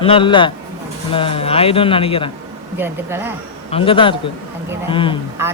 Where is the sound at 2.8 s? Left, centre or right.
Centre.